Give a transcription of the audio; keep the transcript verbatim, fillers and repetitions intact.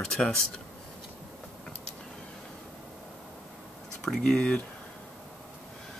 Test. It's pretty good.